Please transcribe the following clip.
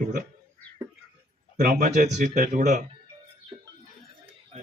కూడా గ్రామ పంచాయతీ స్ట్రీట్ లైట్లు కూడా.